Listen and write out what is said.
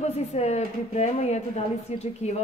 Si se pripremao i eto, da li si očekivao